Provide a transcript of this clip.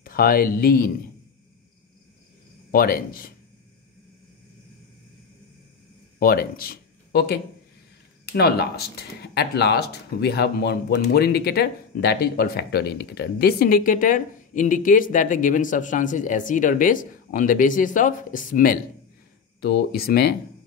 Orange, orange. Okay. Now at last we have one more indicator, that is olfactory indicator. This indicator indicates that the given substance is acid or base on the basis of smell. तो इसमें